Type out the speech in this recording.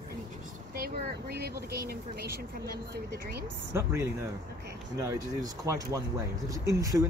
Were you able to gain information from them through the dreams? Not really, no. Okay. No, it was quite one way. I was able to influence.